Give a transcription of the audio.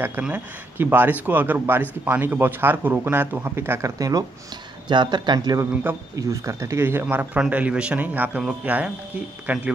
क्या करना है कि बारिश को, अगर बारिश के पानी के बौछार को रोकना है तो वहाँ पे क्या करते हैं लोग, ज़्यादातर कैंटिलीवर बीम का यूज़ करते हैं, ठीक है। ये हमारा फ्रंट एलिवेशन है, यहाँ पे हम लोग क्या है कि कैंटिलीवर।